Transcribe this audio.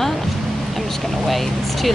I'm just gonna wait. It's too